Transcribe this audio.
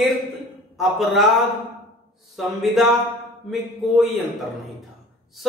अपराध, संविदा में कोई अंतर नहीं था।